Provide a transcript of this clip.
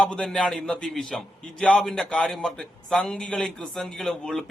തന്നെയാണ് ഇന്നത്തെ വിഷയം. ഹിജാബിന്റെ കാര്യം പറഞ്ഞിട്ട് സംഘികളെയും ക്രിസംഗികളെയും.